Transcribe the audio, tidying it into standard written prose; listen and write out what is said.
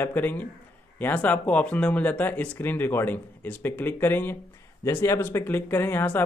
Tap करेंगे, यहाँ से आपको ऑप्शन मिल जाता है स्क्रीन रिकॉर्डिंग, इस पर क्लिक करेंगे। जैसे ही आप इस पर क्लिक करें, यहाँ से।